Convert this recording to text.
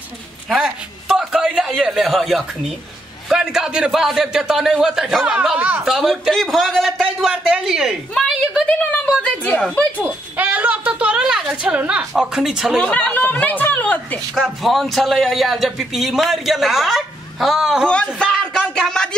है तो कैला एले है अखनी कनिका दिन बाद एबते त नै होतै ढौआ ल लेती तब छुट्टी भ गेलै तै दुआरे त एलियै। माय ये गति ना बजै छियै बैठू। ए लोभ त तोरो लागल छलो ना अखनी छलै हमरा लोभ नै छल ओते। फोन छलै आयल जे पीपी मर गेलै। हां कोन सार कल के हम।